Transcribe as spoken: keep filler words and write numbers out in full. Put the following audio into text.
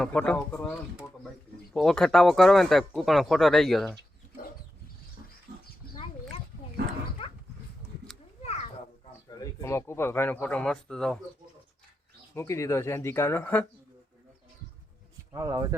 Photo ઓળખે તાવો કરો ને તો કુપરનો ફોટો રહી ગયો હતો. આમાં કુપરભાઈનો ફોટો મસ્ત તો મૂકી દીધો છે દીકાનો. હાલ હવે.